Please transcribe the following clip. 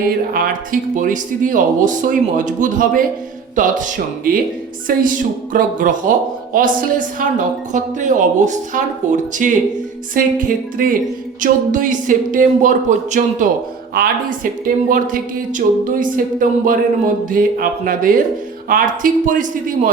আর্থিক পরিস্থিতি অবশ্যই মজবুত হবে। তৎসঙ্গে সেই শুক্র গ্রহ অশ্লেষা নক্ষত্রে অবস্থান করছে। সেক্ষেত্রে 14ই সেপ্টেম্বর পর্যন্ত, 8ই সেপ্টেম্বর থেকে 14ই সেপ্টেম্বরের মধ্যে আপনাদের আর্থিক পরিস্থিতি।